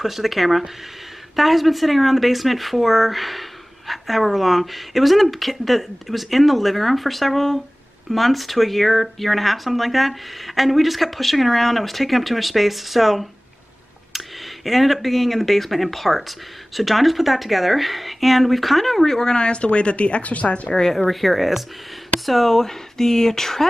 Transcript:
Twisted the camera. That has been sitting around the basement for however long. It was in the living room for several months to a year, year and a half, something like that. And we just kept pushing it around. It was taking up too much space. So it ended up being in the basement in parts. So John just put that together, and we've kind of reorganized the way that the exercise area over here is. So the